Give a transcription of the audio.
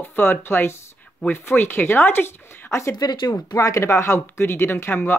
Third place with 3 kills. And I said Villager was bragging about how good he did on camera.